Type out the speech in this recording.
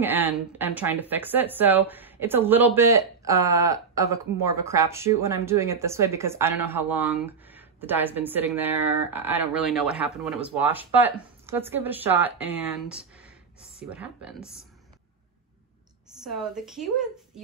And I'm trying to fix it. So it's a little bit more of a crapshoot when I'm doing it this way because I don't know how long the dye's been sitting there. I don't really know what happened when it was washed, but let's give it a shot and see what happens. So the key with